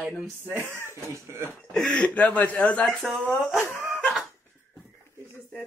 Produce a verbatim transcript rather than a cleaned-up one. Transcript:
You know what I'm saying? That much else I told her. It's just that.